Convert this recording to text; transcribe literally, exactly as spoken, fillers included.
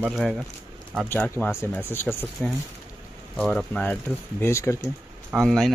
रहेगा, आप जाके वहाँ से मैसेज कर सकते हैं और अपना एड्रेस भेज करके ऑनलाइन।